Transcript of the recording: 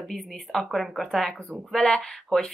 A bizniszt akkor, amikor találkozunk vele, hogy.